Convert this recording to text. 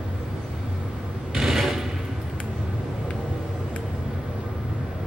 (no speech)